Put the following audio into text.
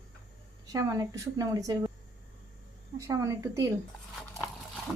সামান্য একটু শুকনো মরিচের গুঁড়ো, সামান্য একটু তেল।